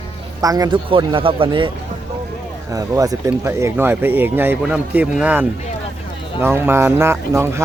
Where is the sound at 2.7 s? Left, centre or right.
Centre.